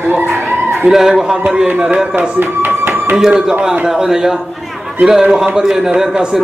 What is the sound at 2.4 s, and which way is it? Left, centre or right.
Tap, right.